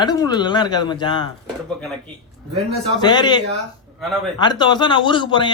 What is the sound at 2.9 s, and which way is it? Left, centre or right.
Speech, centre.